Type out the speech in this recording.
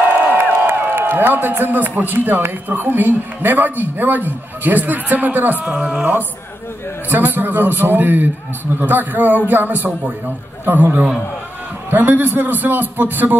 Já teď jsem to spočítal, jich trochu míň. Nevadí, nevadí. Jestli chceme teda spravedlnost, chceme to rozsoudit, tak uděláme souboj, no. Tak ho ono. Tak my bychom prosím vás potřebovali.